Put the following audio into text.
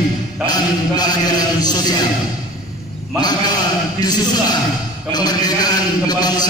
Dan keadilan sosial. Maka disusunlah kemerdekaan kebangsaan.